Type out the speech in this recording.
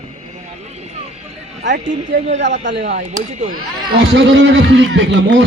আরে team change হয়ে যাবে তাহলে ভাই, বলছি তো। অসাধারণ একটা ফ্লিক দেখলাম।